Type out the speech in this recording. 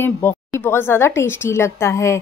बहुत बहुत ज़्यादा टेस्टी लगता है।